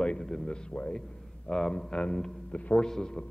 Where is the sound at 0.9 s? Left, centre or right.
Centre.